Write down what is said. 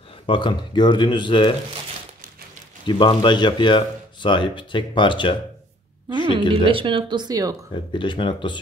Bakın gördüğünüz üzere bir bandaj yapıya sahip tek parça. Şu şekilde. Birleşme noktası yok. Evet, birleşme noktası.